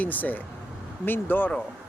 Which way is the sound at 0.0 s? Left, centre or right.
Left.